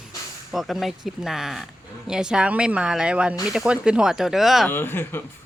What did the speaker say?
บอกกันใหม่คลิปหน้าเฮียช้างไม่มาหลายวัน มีแต่คนคืนหอดเจ้าเด้อ เออ